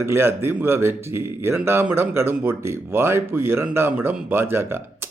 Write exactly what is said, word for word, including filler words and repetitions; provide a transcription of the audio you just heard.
இல்லையா, திமுக வெற்றி, இரண்டாம் இடம் கடும் போட்டி, வாய்ப்பு இரண்டாம் இடம் பாஜக.